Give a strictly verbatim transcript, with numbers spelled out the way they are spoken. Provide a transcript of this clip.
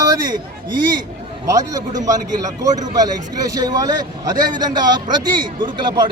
ఈ బాధిత కుటుంబానికి కోటి రూపాయల ఎక్స్గ్రేషియా ఇవ్వాలి. అదేవిధంగా ప్రతి గురుకుల పాఠ.